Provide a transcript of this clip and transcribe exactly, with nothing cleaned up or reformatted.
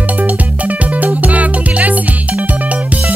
Na muka Kungilesi.